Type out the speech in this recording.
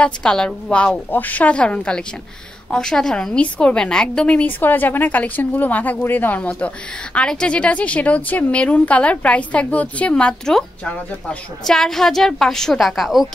Colour, wow, অসাধারণ collection, অসাধারণ, miss করবেন না, একদমই মিস করা যাবে না। কালেকশনগুলো মাথা ঘুরিয়ে দেওয়ার মতো। আরেকটা যেটা আছে সেটা হচ্ছে maroon colour, price থাকবে হচ্ছে মাত্র 4500 টাকা। ওকে।